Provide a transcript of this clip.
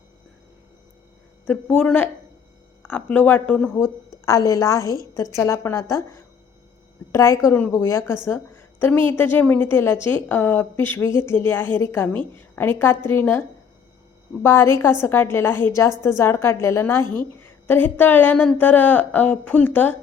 तर पूर्ण आपलं वाटून होत आलेलं आहे. तर चला आपण आता ट्राय करून बघूया कसं. तर मी इथं जेमिनी तेलाची पिशवी घेतलेली आहे रिकामी आणि कात्रीनं बारीक असं काढलेलं आहे, जास्त जाड काढलेलं नाही. तर हे तळल्यानंतर फुलतं.